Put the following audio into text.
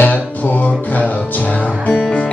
That poor cow town.